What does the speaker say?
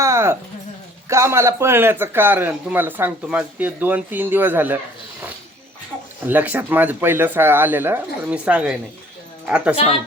कामाला पळण्याचं कारण तुम्हाला सांगतो. माझं ते 2-3 दिवस झालं लक्षात माझं पहिलं आलेलं, तर मी सांगाय नाही, आता सांगतो.